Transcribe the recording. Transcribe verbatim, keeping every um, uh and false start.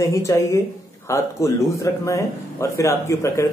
नहीं चाहिए, हाथ को लूज रखना है और फिर आपकी प्रकृति।